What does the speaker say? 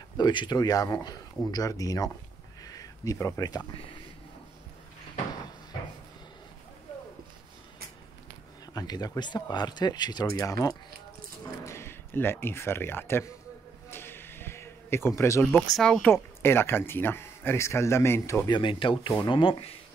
Dove ci troviamo un giardino di proprietà. Anche da questa parte ci troviamo le inferriate, è compreso il box auto e la cantina, riscaldamento ovviamente autonomo.